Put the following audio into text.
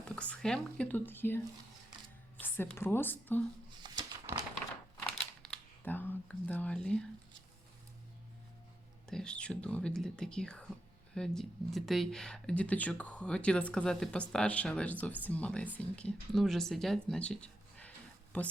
Так, схемки тут є. Все просто. Так, далі. Теж чудові для таких дітей, діточок, хотіла сказати постарше, але ж зовсім малесенькі. Ну, вже сидять, значить.